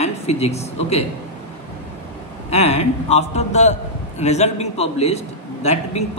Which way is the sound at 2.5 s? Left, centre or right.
Left.